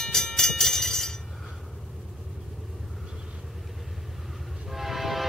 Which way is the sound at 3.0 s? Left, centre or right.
Centre.